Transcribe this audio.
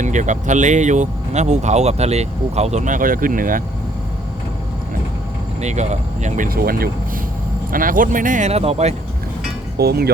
เกี่ยวกับทะเลอยู่นะภูเขากับทะเลภูเขาส่วนมากก็จะขึ้นเหนือ นี่ก็ยังเป็นสวนอยู่ อนาคตไม่แน่นะต่อไป โอ้มึง